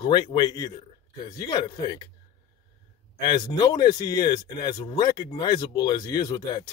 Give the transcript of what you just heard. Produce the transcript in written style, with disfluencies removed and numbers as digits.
Great way either. Because you got to think, as known as he is and as recognizable as he is with that